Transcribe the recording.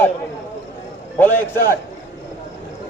बोला 61.